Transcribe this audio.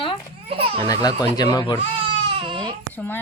எனக்கெல்லாம் கொஞ்சமாக போடு. சரி, சும்மா.